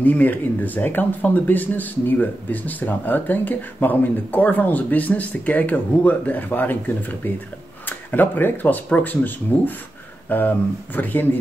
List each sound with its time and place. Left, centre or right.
0.0 s speech: left
8.1 s speech: left